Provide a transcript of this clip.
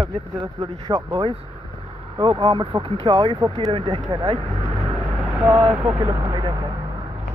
Nip into the bloody shop, boys. Oh, armoured fucking car. You fucking doing, dickhead, eh? Oh, fucking look at me, dickhead.